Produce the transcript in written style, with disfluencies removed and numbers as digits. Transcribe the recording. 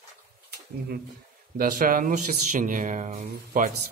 Dar așa nu știți cine poate să.